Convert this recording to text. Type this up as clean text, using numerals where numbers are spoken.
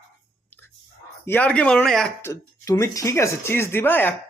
ইয়ার কি মারো না, তুমি ঠিক আছে চিজ দিবা।